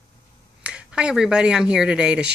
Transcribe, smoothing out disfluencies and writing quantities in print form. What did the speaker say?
Hi everybody, I'm here today to